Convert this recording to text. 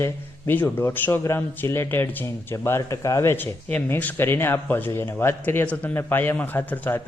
બીજું 150 ગ્રામ ચિલેટેડ ઝીંક જે 12% આવે છે એ મિક્સ કરીને આપવા જોઈએ. અને વાત કરીએ તો તમે પાયામાં ખાતર તો આપી.